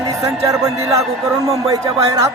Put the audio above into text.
संचारबंदी लागू करून मुंबईच्या बाहेर हा.